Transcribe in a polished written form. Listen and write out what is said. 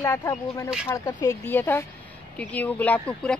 था वो मैंने उखाड़ कर फेंक दिया था, क्योंकि वो गुलाब को पूरा।